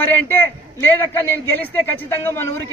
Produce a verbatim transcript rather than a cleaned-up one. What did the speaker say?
మరి అంటే, లేదక్క, నేను గెలిస్తే ఖచ్చితంగా మన ఊరికి.